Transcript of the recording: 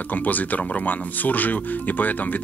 Композитором Романом Суржею і поетом.